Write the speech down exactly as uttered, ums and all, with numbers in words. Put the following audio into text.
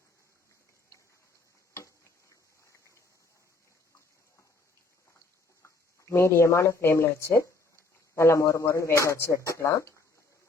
மீடியமான ஃப்ளேமில் வச்சு நல்லா மொறு மொறுன்னு வேக வச்சு எடுத்துக்கலாம்.